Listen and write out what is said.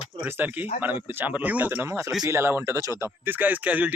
ప్రస్తుతానికి మనం ఇప్పుడు చాంబర్ లోకి వెళ్తున్నాము. అసలు ఫీల్ ఎలా ఉంటుందో చూద్దాం. This guy is casualty.